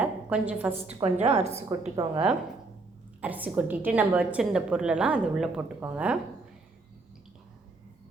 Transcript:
கொஞ்சம் ஃபஸ்ட்டு கொஞ்சம் அரிசி கொட்டிக்கோங்க. அரிசி கொட்டிட்டு நம்ம வச்சுருந்த பொருளெல்லாம் அது உள்ளே போட்டுக்கோங்க.